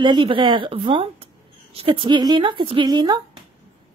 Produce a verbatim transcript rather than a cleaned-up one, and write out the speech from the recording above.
La libraire vend، اش كتبيع لينا؟ كتبيع لينا.